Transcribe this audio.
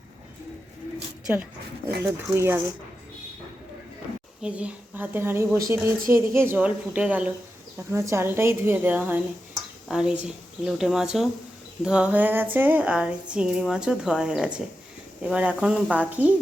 চল এগুলো ধুই আগে। এই যে ভাতের হাঁড়ি বসিয়ে দিয়েছি, এদিকে জল ফুটে গেল, এখনও চালটাই ধুয়ে দেওয়া হয়নি। আর এই যে লোটে মাছও ধোয়া হয়ে গেছে, আর চিংড়ি মাছও ধোয়া হয়ে গেছে। এবার এখন বাকি।